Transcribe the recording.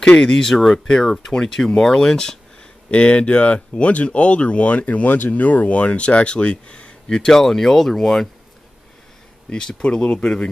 Okay, these are a pair of 22 Marlins, and one's an older one and one's a newer one. And it's actually, you can tell on the older one, they used to put a little bit of